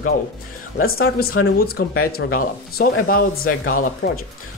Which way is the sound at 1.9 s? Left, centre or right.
Left.